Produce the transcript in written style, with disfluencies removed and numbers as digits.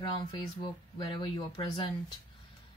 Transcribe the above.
Facebook, wherever you are present.